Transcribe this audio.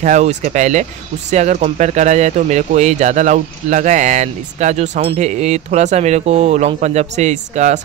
दिखाया हूँ इसके पहले, उससे अगर कंपेयर करा जाए तो मेरे को ये ज़्यादा लाउड लगा। एंड इसका जो साउंड है ये थोड़ा सा मेरे को लॉन्ग पंजाब से इसका।